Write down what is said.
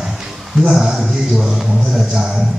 เนื้อหาอยู่ที่ตัวของท่านอาจารย์